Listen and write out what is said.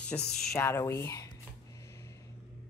Just shadowy.